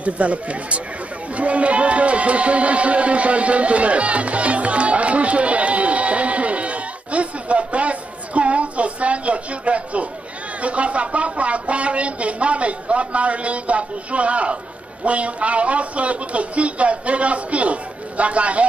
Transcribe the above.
Development. Wonderful guests, distinguished ladies and gentlemen, I appreciate that, please. Thank you. This is the best school to send your children to, because apart from acquiring the knowledge ordinarily that we should have, we are also able to teach them various skills that can help.